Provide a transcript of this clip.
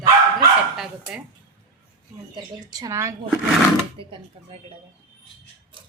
ಹಾಕಿದ್ರೆ ಸೆಟ್ ಆಗುತ್ತೆ. ನೋಡ್ತಾ ಇರ್ಬೋದು, ಚೆನ್ನಾಗಿ ಹೊಡ್ಕೊಂಡೈತೆ ಕನಕಾಂಬರ ಗಿಡಗಳು.